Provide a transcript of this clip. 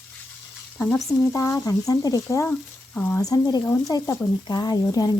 반갑습니다. 강산들이고요. 산들이가 혼자 있다 보니까 요리하는